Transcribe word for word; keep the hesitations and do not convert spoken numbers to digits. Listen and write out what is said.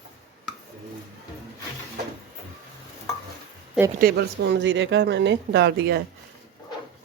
एक table spoon ज़ीरे का मैंने डाल दिया है।